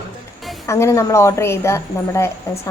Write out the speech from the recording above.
അങ്ങനെ നമ്മൾ ഓർഡർ ചെയ്ത നമ്മുടെ.